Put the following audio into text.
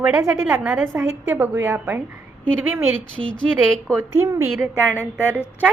वड्यासाठी लागणारं साहित्य बघूया आपण. हिरवी मिरची, जिरे, कोथिंबीर, त्यानंतर चाट.